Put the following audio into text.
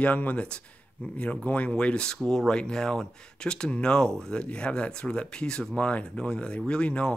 Young one that's going away to school right now, and just to know that you have that sort of that peace of mind of knowing that they really know.